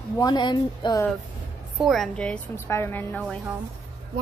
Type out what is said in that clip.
Four MJs from Spider-Man No Way Home.